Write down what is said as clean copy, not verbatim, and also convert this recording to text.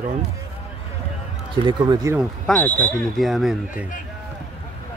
Que le cometieron falta definitivamente.